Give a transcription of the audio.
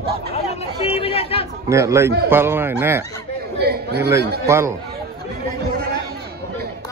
នេះលេខ7ហើយណែនេះលេខ7។